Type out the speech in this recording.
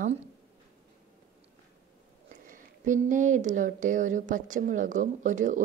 പിന്നെ ഇതിലോട്ട് ഒരു പച്ചമുളകും ഒരു